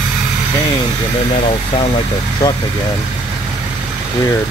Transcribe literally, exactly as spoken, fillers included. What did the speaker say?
Change, and then that'll sound like a truck again. Weird.